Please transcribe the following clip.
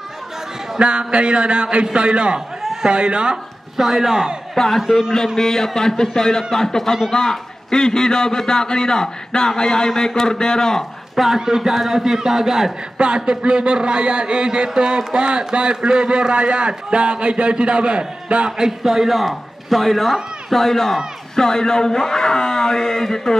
Na kanina na kay Soilo. Soilo, Soilo. Pass to Lumia, pass to Soilo, pass to Kamuka. Easy no good na kanina. Na kaya may Cordero. Pass to Jano Sipagan. Pass to Plumo Ryan. Easy to point by Plumo Ryan. Na kay jersey number. Na kay Soilo. Soilo, Soilo, Soilo. Wow! Easy to